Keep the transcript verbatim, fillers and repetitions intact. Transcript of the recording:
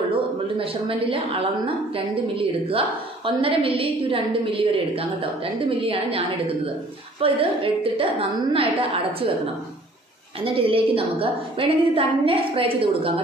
ഉള്ളൂ. നമ്മളൊരു മെഷർമെൻറ്റിൽ അളന്ന് രണ്ട് മില്ലി എടുക്കുക. ഒന്നര മില്ലി ടു രണ്ട് മില്ലി വരെ എടുക്കാം കേട്ടോ. രണ്ട് മില്ലിയാണ് ഞാൻ എടുക്കുന്നത്. അപ്പോൾ ഇത് എടുത്തിട്ട് നന്നായിട്ട് അടച്ചു വെക്കണം. എന്നിട്ട് ഇതിലേക്ക് നമുക്ക് വേണമെങ്കിൽ ഇത് തന്നെ സ്പ്രേ ചെയ്ത് കൊടുക്കാം.